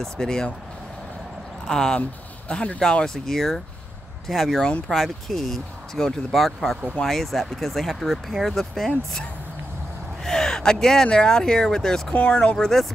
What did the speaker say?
This video. $100 a year to have your own private key to go to the Bark Park. Well, why is that? Because they have to repair the fence. Again, they're out here with there's corn over this